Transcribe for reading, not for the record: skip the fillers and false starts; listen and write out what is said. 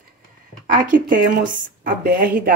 Aqui temos a BRW.